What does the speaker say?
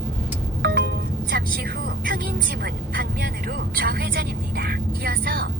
잠시 후 흥인지문 방면으로 좌회전입니다. 이어서.